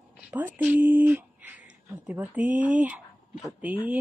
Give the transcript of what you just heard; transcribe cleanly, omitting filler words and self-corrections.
Balti. Balti, Balti. Balti.